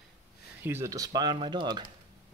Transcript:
Use it to spy on my dog.